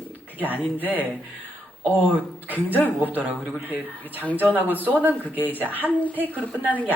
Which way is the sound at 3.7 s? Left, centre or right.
Right.